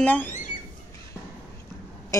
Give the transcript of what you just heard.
Ina.